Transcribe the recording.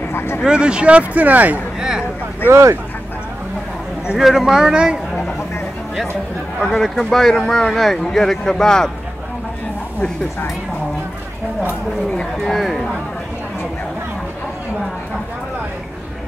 You're the chef tonight. Yeah. Good. You here tomorrow night? Yes. I'm gonna come by tomorrow night and get a kebab. Okay.